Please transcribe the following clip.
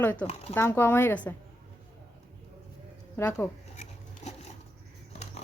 তো দাম কম হয়ে গেছে, রাখো।